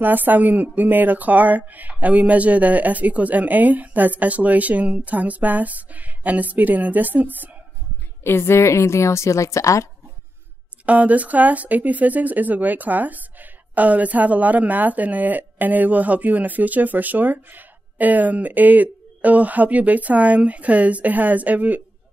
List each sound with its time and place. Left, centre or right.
0.0 s speech: right
8.2 s a woman's voice: left
10.9 s speech: right